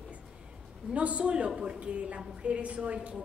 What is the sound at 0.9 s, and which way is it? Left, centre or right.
A woman's voice, right.